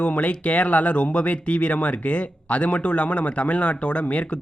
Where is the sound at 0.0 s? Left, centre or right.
Left.